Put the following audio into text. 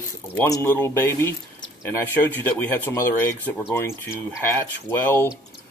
One little baby, and I showed you that we had some other eggs that were going to hatch. Well,